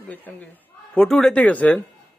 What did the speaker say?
Photo উঠাইতে গেছেন?